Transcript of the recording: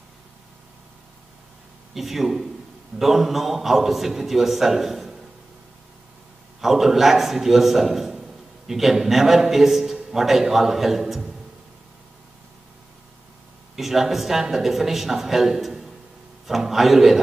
If you don't know how to sit with yourself, how to relax with yourself, you can never taste what I call health. You should understand the definition of health from Ayurveda.